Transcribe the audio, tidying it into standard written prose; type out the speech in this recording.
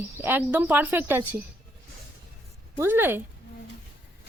একদম পারফেক্ট আছে, বুঝলে?